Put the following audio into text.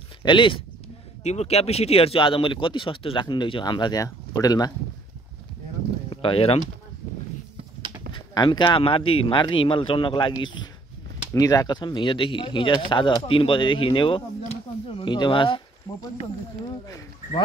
Alice, तिम्रो capacity हेर्छु आज मैले कति सस्तो राख्ने रहेछु हामीलाई त्यहाँ होटलमा। ल हेरौँ। हामी कहाँ मार्दी हिमाल चढ्नको लागि हिँडिरहेका छौँ। हिजो साँझ 3 बजेदेखि हिँडेको। हिजो। म पनि सन्चै छु।